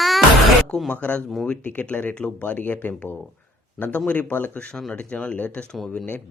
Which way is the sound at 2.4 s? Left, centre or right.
Left.